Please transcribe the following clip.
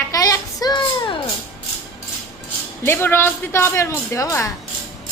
একাই 100। লেবুর রস দিতে হবে ওর মধ্যে বাবা।